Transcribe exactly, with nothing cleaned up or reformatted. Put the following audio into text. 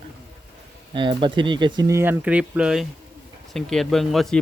เออบัดทีนี้ก็สิเนียนกริบเลย สังเกตเบิ่งว่าสิ